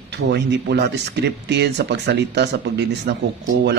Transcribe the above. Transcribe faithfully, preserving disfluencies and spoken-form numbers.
Po, hindi po lahat scripted sa pagsalita, sa paglinis ng kuko. Wala.